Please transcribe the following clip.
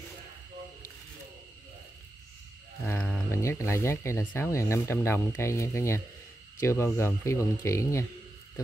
Mình nhắc lại giá cây là 6.500 đồng cây nha cả nhà, chưa bao gồm phí vận chuyển nha.